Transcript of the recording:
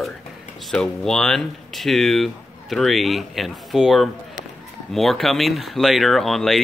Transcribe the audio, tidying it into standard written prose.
So 1, 2, 3, and 4 more coming later on Lady.